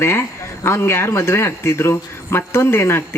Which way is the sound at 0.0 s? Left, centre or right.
Left.